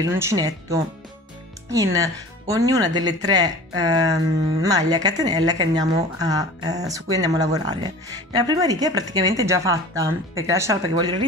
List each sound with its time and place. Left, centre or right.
0.0 s speech: centre